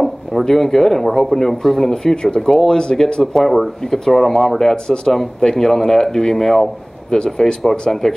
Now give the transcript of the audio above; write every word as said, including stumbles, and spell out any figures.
And we're doing good, and we're hoping to improve it in the future. The goal is to get to the point where you could throw it on mom or dad's system, they can get on the net, do email, visit Facebook, send pictures.